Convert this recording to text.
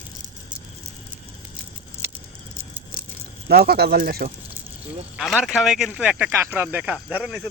দাও কাকা, জাল এসো। আমার খাবে কিন্তু একটা কাঁকড়ার দেখা, ধরো নিচে।